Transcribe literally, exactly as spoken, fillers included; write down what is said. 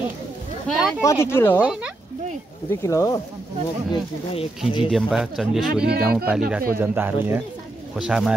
कति किलो हो? दुई किलो हो। खिजी डेम्पा चण्डेश्वरी गाउँपालिकाको जनताहरू यहाँ खोसामा।